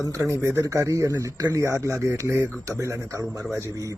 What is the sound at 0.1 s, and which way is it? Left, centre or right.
Speech, right.